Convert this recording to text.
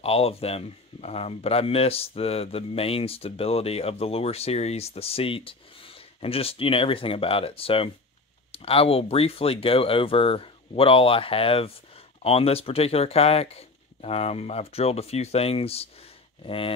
All of them. But I miss the main stability of the Lure Series, the seat, and just, you know, everything about it. So I will briefly go over what all I have on this particular kayak. I've drilled a few things and